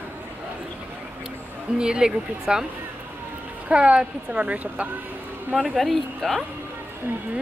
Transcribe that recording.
Nydelig god pizza. Hva pizza var det vi kjøpte? Margarita.